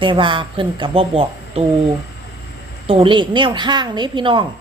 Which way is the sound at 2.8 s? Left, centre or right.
Right.